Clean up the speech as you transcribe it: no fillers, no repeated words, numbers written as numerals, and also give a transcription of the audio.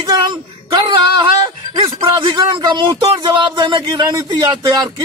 कर रहा है। इस प्राधिकरण का मुंहतोड़ जवाब देने की रणनीति आज तैयार की।